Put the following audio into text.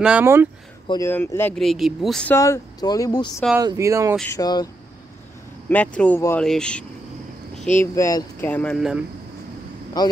Hogy legrégi busszal, trollibusszal, villamossal, metróval és hévvel kell mennem.